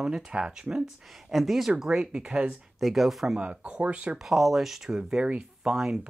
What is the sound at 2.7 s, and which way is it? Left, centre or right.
Speech, centre.